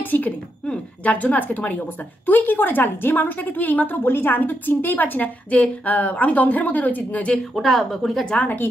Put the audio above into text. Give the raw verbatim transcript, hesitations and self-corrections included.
ঠিক নেই, হুম, যার জন্য আজকে তোমার এই অবস্থা। তুই কি করে জানলি? যে মানুষটাকে তুই এইমাত্র বললি যে আমি তো চিনতেই পারছি না যে আমি দ্বন্দ্বের মধ্যে রয়েছি যে ওটা কণিকার যা নাকি।